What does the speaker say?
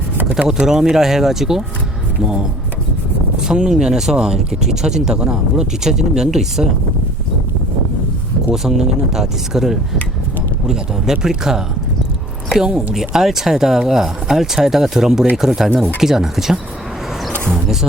그렇다고 드럼이라 해가지고 뭐 성능 면에서 이렇게 뒤처진다거나, 물론 뒤처지는 면도 있어요. 고성능에는 다 디스크를 우리가 또 레플리카 뿅, 우리 R차에다가 드럼 브레이크를 달면 웃기잖아, 그죠? 그래서.